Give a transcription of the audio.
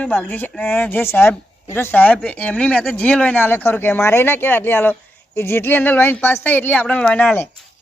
બાગજી છે ને જે સાહેબ, એ તો સાહેબ એમની મેં તો જે લોન આલે ખરું કે મારે ના કે આટલી આલો, એ જેટલી અંદર લોન પાસ થાય એટલી આપણને લોન આલે.